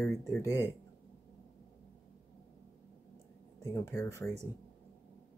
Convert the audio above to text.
They're dead. I think I'm paraphrasing.